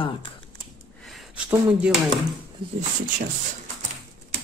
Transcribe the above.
Так, что мы делаем здесь сейчас?